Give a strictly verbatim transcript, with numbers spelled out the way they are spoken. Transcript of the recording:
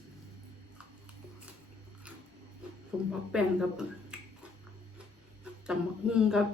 ส้มผักแป้นกับ ตำบักหุ่งกับ